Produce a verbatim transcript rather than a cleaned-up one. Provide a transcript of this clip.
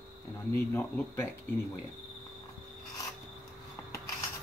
And I need not look back anywhere.